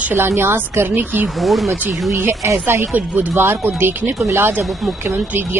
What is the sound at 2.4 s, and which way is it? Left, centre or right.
Speech, right.